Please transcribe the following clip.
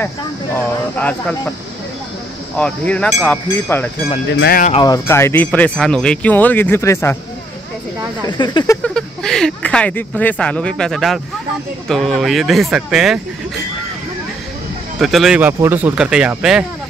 और आजकल और भीड़ ना काफ़ी पड़ रखी है मंदिर में, और कायदी परेशान हो गई। क्यों और कितनी परेशान? कायदी परेशान हो गई पैसे डाल। तो ये देख सकते हैं। तो चलो एक बार फोटो शूट करते हैं यहाँ पे।